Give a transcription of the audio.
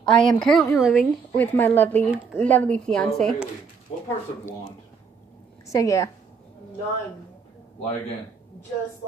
I am currently living with my lovely, lovely fiance. So, Haley, what parts are blonde? So yeah. None. Lie again. Just.